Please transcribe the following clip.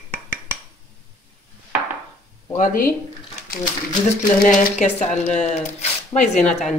وغادي درت لهنايا كاس تاع المايزينا تاع.